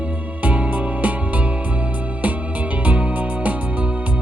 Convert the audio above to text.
(no speech)